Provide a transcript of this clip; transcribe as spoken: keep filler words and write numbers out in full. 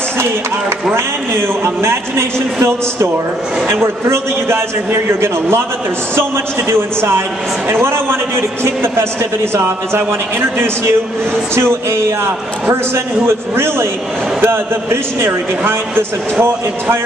See our brand new imagination-filled store, and we're thrilled that you guys are here. You're gonna love it. There's so much to do inside, and what I want to do to kick the festivities off is I want to introduce you to a uh, person who is really the, the visionary behind this entire